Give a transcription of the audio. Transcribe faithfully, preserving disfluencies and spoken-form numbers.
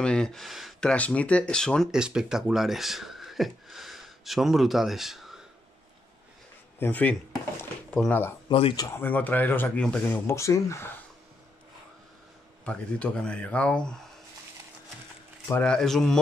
Me transmite son espectaculares. Son brutales. En fin, pues nada, lo dicho, vengo a traeros aquí un pequeño unboxing. Paquetito que me ha llegado. Para, es un